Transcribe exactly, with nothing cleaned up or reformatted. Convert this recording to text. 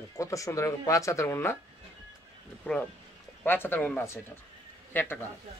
কত সুন্দর পাঁচ হাতের ওড়না, পুরো পাঁচ হাতের ওড়না আছে এটার। একটা কালার।